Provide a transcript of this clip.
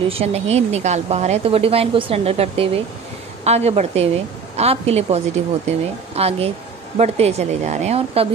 नहीं निकाल पा रहे, तो वो डिवाइन को सरेंडर करते हुए आगे बढ़ते हुए आपके लिए पॉजिटिव होते हुए आगे बढ़ते चले जा रहे हैं और कभी।